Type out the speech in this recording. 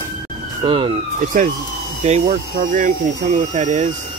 It says day work program. Can you tell me what that is?